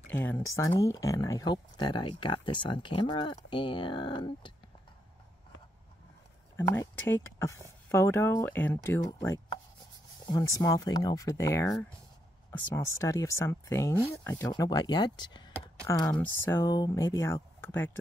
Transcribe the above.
And sunny, and I hope that I got this on camera, and I might take a photo and do like one small thing over there, a small study of something. I don't know what yet. So maybe I'll go back to